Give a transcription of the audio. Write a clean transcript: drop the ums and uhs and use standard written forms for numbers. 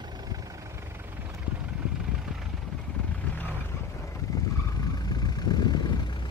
(no speech)